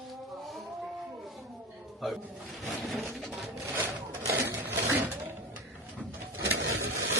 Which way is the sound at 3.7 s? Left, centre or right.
Right.